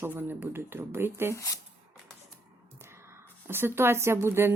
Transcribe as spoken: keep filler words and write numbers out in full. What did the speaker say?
Що вони будуть робити? Ситуація буде.